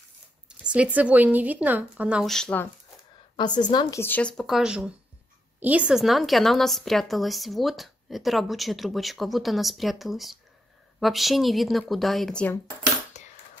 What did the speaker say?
С лицевой не видно, она ушла. А с изнанки сейчас покажу. И с изнанки она у нас спряталась. Вот эта рабочая трубочка, вот она спряталась. Вообще не видно, куда и где.